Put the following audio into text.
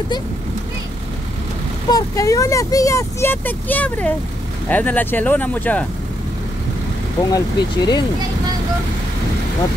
Sí. Porque yo le hacía 7 quiebres. Es de la chelona, mucha. Con el pichirín.